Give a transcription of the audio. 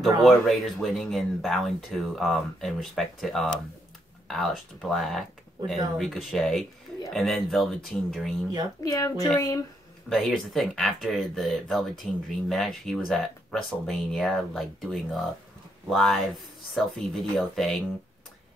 The War Raiders winning and bowing to in respect to Aleister Black and Ricochet, and then Velveteen Dream. Yep. Yeah, Dream. But here's the thing: after the Velveteen Dream match, he was at WrestleMania, like doing a live selfie video thing.